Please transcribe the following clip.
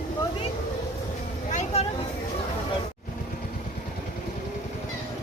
বৌদি, হাই করো।